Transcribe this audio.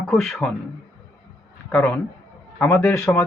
নাখোশ হন, কারণ আমাদের সমাজ।